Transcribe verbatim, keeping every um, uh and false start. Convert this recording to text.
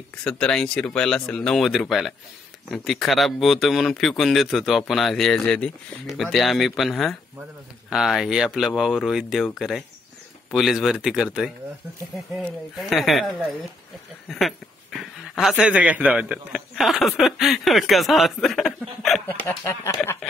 सत्तर ऐंशी रुपयाला असेल, नव्वद रुपयाला. मग ती खराब होतो म्हणून फेकून देत होतो आपण आधी याच्या आधी. मग ते आम्ही पण हा हा हे आपला भाऊ रोहित देवकर आहे, पोलीस भरती करतोय. हसायचं काय तेव्हा त्यात? कसा हसतोय?